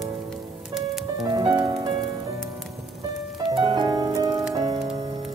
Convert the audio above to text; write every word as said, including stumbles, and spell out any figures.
(no speech)